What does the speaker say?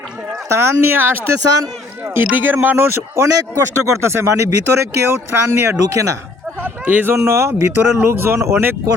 ত্রাণ নিয়ে আসতে চান, এদিকের মানুষ অনেক কষ্ট করতেছে, মানে ভিতরে কেউ ত্রাণ নিয়ে ঢুকে না, এই জন্য ভিতরের লোকজন অনেক কষ্ট।